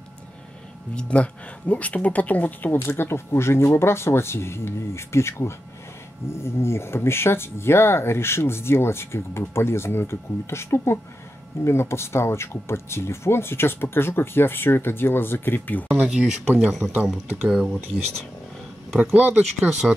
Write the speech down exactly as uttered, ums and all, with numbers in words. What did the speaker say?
Видно. Ну, чтобы потом вот эту вот заготовку уже не выбрасывать или в печку не помещать, я решил сделать как бы полезную какую-то штуку. Именно подставочку под телефон. Сейчас покажу, как я все это дело закрепил. Надеюсь, понятно. Там вот такая вот есть прокладочка.